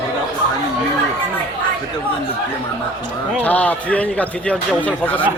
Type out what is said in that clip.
고등학교 다닌 이후 그때부터 이제 뒤에 만났지만. 자, 두현이가 드디어 이제 옷을 벗었습니다.